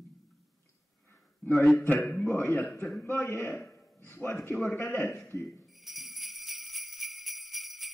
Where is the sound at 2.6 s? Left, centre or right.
Centre.